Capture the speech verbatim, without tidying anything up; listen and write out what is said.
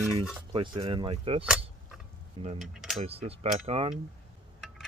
You just place it in like this, and then place this back on.